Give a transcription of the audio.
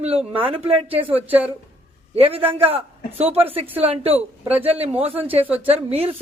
Manipulate చేసి వచ్చారు, ఏ విధంగా సూపర్ సిక్స్ అంటూ ప్రజల్ని మోసం చేసి వచ్చారు. మీరు.